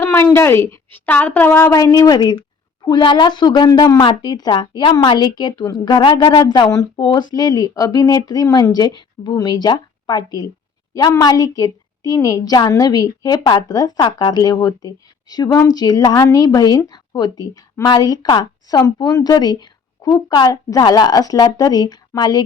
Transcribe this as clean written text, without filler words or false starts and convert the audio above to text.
मंडळी, स्टार प्रवाह वाहिनीवरील फुलाला सुगंध मातीचा या मालिकेतून घराघरात जाऊन पोहोचलेली अभिनेत्री म्हणजे भूमिजा पाटील. या मालिकेत तिने जान्हवी हे पात्र साकारले होते. शुभमची लहानी बहीण होती. मालिका संपून जरी खूप काळ झाला असला तरी मालिकेत.